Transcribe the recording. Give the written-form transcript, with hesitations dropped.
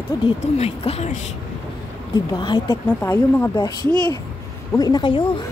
Ito dito, my gosh. Diba, high-tech na tayo, mga beshi. Uwi na kayo.